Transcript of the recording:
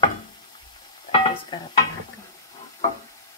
እንደዚህ ቀረብ ላድርገው።